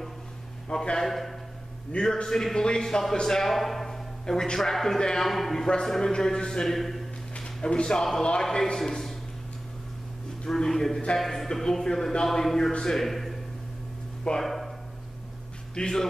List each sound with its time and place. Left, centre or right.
0.7 s a man's voice: centre
1.0 s a man's voice: centre
7.3 s a man's voice: left
10.4 s a man's voice: centre
14.4 s a sound: centre
15.7 s a man's voice: centre